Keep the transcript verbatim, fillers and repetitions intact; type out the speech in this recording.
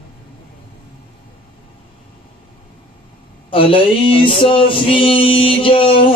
أليس في جهنم.